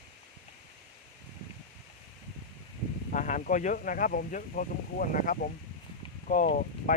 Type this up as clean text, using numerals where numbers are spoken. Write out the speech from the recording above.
อาหารก็เยอะนะครับผมเยอะพอสมควรนะครับผม ก็ไป